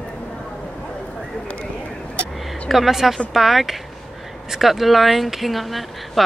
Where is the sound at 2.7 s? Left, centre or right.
Centre.